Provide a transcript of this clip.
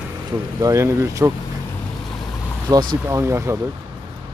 Daha yeni bir çok klasik an yaşadık.